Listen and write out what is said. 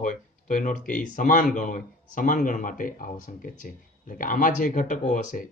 હોય તો એનો અર્થ કે એ સમાન ગણ હોય, સમાન ગણ માટે આવો સંકેત છે. એટલે કે આમાં જે ઘટકો હશે.